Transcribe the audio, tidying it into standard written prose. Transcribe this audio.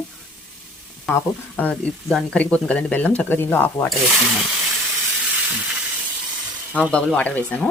Half దాన్ని కరిగిపోతుంది కదండి బెల్లం, చక్కగా దీనిలో హాఫ్ వాటర్ వేసుకున్నాను. Half bowl water వేసాను.